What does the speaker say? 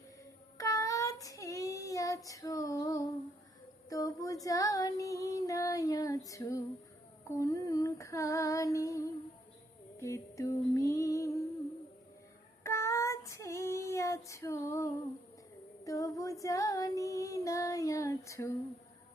কাছে আছো তবু জানি না আছো কোনখানে। কে তুমি? কাছে আছো তবু জানি না আছো।